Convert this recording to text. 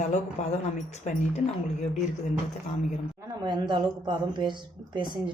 அளவுக்கு பதம் நான் மிக்ஸ் பண்ணிவிட்டு நான் உங்களுக்கு எப்படி இருக்குதுன்றதை காமிக்கிறேன். நம்ம எந்த அளவுக்கு பதம் பிசைஞ்சு.